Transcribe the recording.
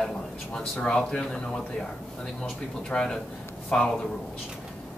Guidelines. Once they're out there and they know what they are. I think most people try to follow the rules.